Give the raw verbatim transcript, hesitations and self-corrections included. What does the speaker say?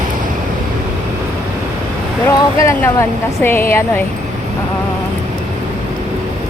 Pero okay lang naman kasi ano eh, ah,